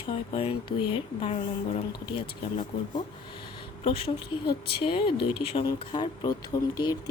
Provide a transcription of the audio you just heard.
6.2-এর 12 নম্বর অঙ্কটি আজকে আমরা করব। প্রশ্নটি হচ্ছে, দুইটি সংখ্যার প্রথমটির